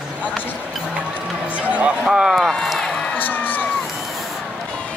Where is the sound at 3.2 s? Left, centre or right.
Left.